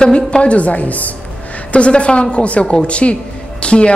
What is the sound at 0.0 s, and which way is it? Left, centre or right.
Speech, left.